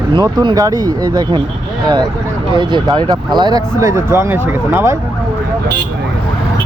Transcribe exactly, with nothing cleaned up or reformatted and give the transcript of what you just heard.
নতুন গাড়ি, এই দেখেন, এই যে গাড়িটা ফালাই রাখছিল, এই যে জং এসে গেছে না ভাই?